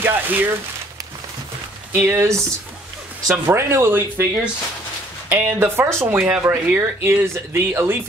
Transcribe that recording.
Got here is some brand new Elite figures. And the first one we have right here is the Elite